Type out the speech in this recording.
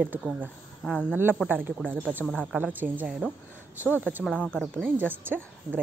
எடுத்துக்கோங்க. நல்லா போட்டு அரைக்கக்கூடாது, பச்சை மிளகா கலர் சேஞ்ச் ஆகிடும். ஸோ பச்சை மிளகா கருவேப்பிலையும் ஜஸ்ட்டு.